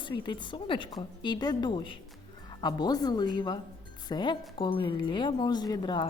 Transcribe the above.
Світить сонечко і йде дощ. Або злива. Це коли ллє, мов з відра.